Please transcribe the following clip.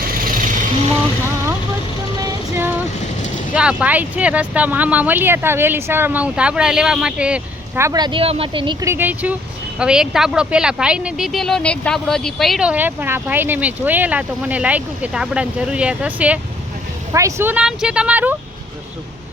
મોહબ્બત મેં જા. જો આ ભાઈ છે, રસ્તામાં આમાં મળ્યા હતા. વહેલી સવારમાં હું ધાબળા લેવા માટે, ધાબળા દેવા માટે નીકળી ગઈ છું. હવે એક ધાબળો પેલા ભાઈને દીધેલો ને એક ધાબળો હજી પડ્યો હે, પણ આ ભાઈને મેં જોયેલા તો મને લાગ્યું કે ધાબળાની જરૂરિયાત હશે. ભાઈ, શું નામ છે તમારું?